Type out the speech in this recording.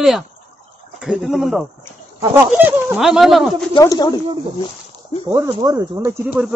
പോരുത് പോരുത്, ചൂണ്ട ഇച്ചിരി.